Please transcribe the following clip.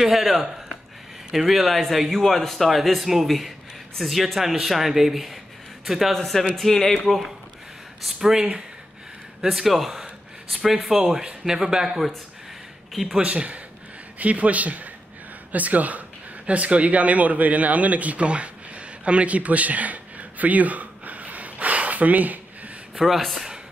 Your head up and realize that you are the star of this movie. This is your time to shine, baby. 2017, April, spring, let's go. Spring forward, never backwards. Keep pushing, keep pushing. Let's go, let's go. You got me motivated now. I'm gonna keep going. I'm gonna keep pushing. For you, for me, for us.